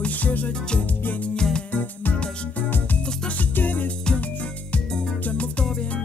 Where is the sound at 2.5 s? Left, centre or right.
Left.